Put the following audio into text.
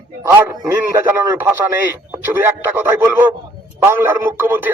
আর নিন্দা জানানোর ভাষা নেই। শুধু একটা কথাই বলবো, বাংলার মুখ্যমন্ত্রী।